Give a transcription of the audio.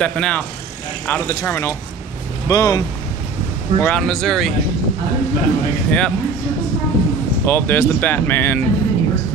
Stepping out of the terminal. Boom. We're out in Missouri. Yep. Oh, there's the Batman.